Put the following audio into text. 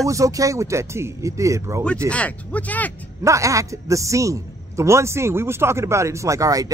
Was okay with that, T. It did, bro. Which act? Which act? Not act, the scene. The one scene we was talking about it. It's like, all right,